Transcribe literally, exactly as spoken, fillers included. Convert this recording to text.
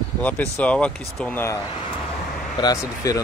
Olá pessoal, aqui estou na Praça do Feirão.